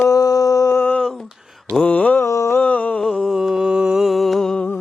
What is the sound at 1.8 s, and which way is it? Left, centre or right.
Mantra, left.